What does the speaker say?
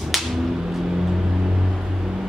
(no speech)